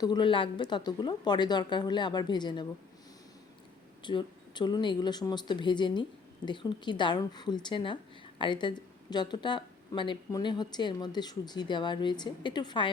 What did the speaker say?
যতগুলো লাগবে ততগুলো, পরে দরকার হলে আবার ভেজে নেব। চলুন এগুলো সমস্ত ভেজে নিই। দেখুন কি দারুণ ফুলছে না। আর এটা যতটা মানে মনে হচ্ছে এর মধ্যে সুজি দেওয়া রয়েছে, একটু ফ্রাই।